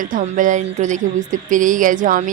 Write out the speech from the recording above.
Thumbnail আর intro দেখে বুঝতে পেরেই গেছো আমি।